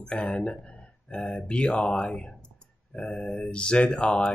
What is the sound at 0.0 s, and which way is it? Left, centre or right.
Speech, centre.